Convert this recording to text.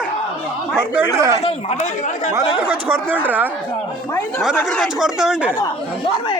కొడతామండిరా, మా దగ్గరకు వచ్చి కొడతామండిరా, మా దగ్గరకు వచ్చి కొడతామండి.